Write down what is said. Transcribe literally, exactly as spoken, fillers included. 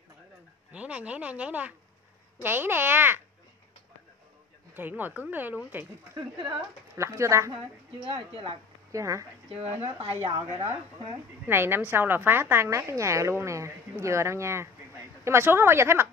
Nhảy nè, nhảy nè, nhảy nè. Nhảy nè. Chị ngồi cứng ghê luôn chị. Cứng cái đó. Lật chưa ta? Chưa, chưa lật. Chưa hả? Chưa, nó tay giò rồi đó. Này năm sau là phá tan nát cái nhà luôn nè. Vừa đâu nha. Nhưng mà xuống không bao giờ thấy mặt.